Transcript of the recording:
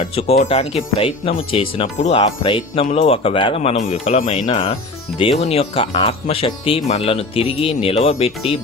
నడుచుకోవటానికి ప్రయత్నము చేసినప్పుడు ఆ ప్రయత్నంలో ఒకవేళ మనం విఫలమైన దేవుని యొక్క ఆత్మశక్తి మనలను తిరిగి నిలవబెట్టి.